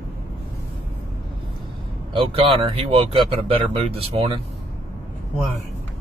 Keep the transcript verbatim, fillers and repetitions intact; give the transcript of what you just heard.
O'Connor, he woke up in a better mood this morning. Why?